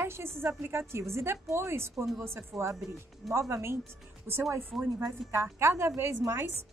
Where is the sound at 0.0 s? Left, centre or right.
Right.